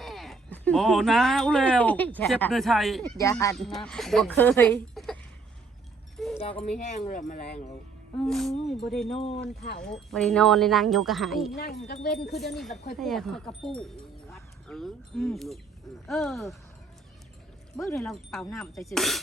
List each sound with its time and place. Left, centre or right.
0.0 s speech: centre
3.0 s speech: centre
6.1 s a sound: centre
6.4 s speech: left
8.3 s speech: centre
9.1 s speech: left
9.8 s speech: centre
11.5 s speech: left
12.5 s speech: centre
17.7 s speech: centre